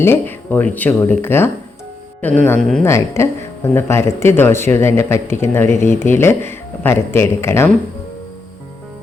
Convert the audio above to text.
ഒഴിച്ചു കൊടുക്കുക. ഒന്ന് നന്നായിട്ട് ഒന്ന് പരത്തി ദോശ തന്നെ പറ്റിക്കുന്ന ഒരു രീതിയിൽ പരത്തിയെടുക്കണം.